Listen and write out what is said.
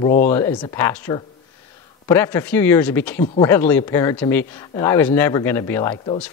Role as a pastor. But after a few years, it became readily apparent to me that I was never going to be like those.